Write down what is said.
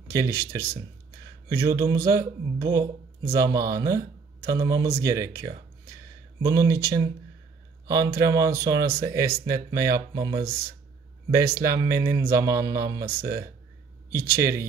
Geliştirsin. Vücudumuza bu zamanı tanımamız gerekiyor. Bunun için antrenman sonrası esnetme yapmamız, beslenmenin zamanlanması, içeriği,